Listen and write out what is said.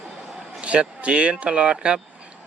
ชัดเจนตลอดครับ